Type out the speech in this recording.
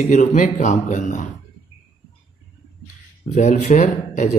के रूप में काम करना, वेलफेयर।